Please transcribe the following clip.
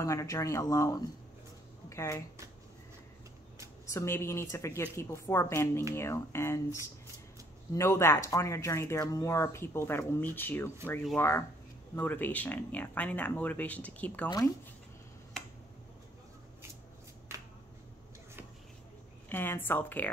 On a journey alone, okay? So maybe you need to forgive people for abandoning you and know that on your journey there are more people that will meet you where you are. Motivation. Yeah, finding that motivation to keep going. And self-care.